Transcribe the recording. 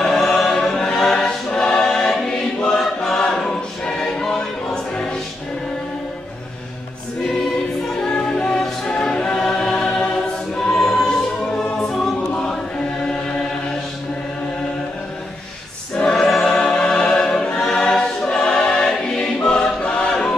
Szerelmes legény volt nálunk, selyhaj az este. Szép szerelmes lesz most szombat este. Szerelmes legény volt nálunk.